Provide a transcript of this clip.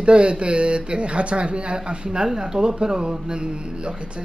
Te dejaste al final a todos, pero los que